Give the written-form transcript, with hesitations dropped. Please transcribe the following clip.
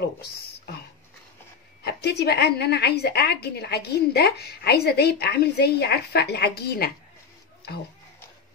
خلاص اهو. هبتدي بقى ان أنا عايزه اعجن العجين ده، عايزه ده يبقى عامل زي عارفه العجينة اهو.